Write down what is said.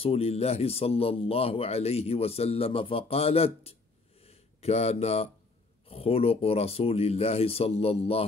رسول الله صلى الله عليه وسلم فقالت: كان خلق رسول الله صلى الله.